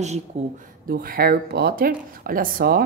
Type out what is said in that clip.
Mágico do Harry Potter. Olha só.